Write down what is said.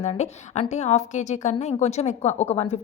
అంటే half KG కన్నా ఇంకొంచెం ఎక్కువ, ఒక 150.